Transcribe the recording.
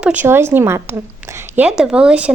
Почала знімати. Я дивилася.